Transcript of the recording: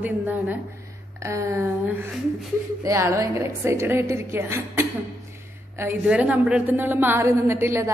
ഇന്നാണ്. ആള് ഭയങ്കര എക്സൈറ്റഡ് ആയിട്ടിരിക്കുക. ഇതുവരെ നമ്മുടെ അടുത്ത് നിന്നുള്ള മാറി നിന്നിട്ടില്ല.